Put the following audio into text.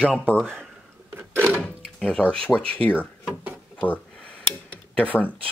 Jumper is our switch here for different.